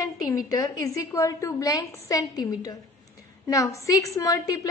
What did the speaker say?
Centimeter is equal to blank centimeter. Now 6 multiply